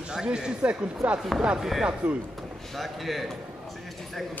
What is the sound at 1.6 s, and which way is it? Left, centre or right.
Speech, centre.